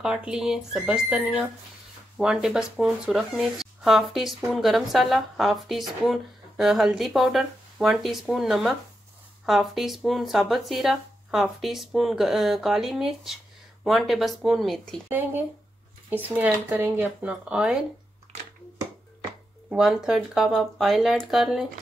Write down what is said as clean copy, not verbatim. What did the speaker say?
काट लिए, सब्ज़ धनिया, 1 टेबलस्पून सुरख मिर्च, हाफ टी स्पून गरम मसाला, हाफ टी स्पून हल्दी पाउडर, 1 टीस्पून नमक, हाफ टी स्पून साबुत ज़ीरा, हाफ टी स्पून काली मिर्च, 1 टेबलस्पून मेथी लेंगे। इसमें ऐड करेंगे अपना ऑयल, 1/3 कप आप ऑयल ऐड कर लें।